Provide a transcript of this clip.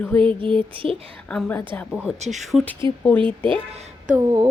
হয়ে গিয়েছি। আমরা যাব হচ্ছে শুটকি পল্লীতে। তো।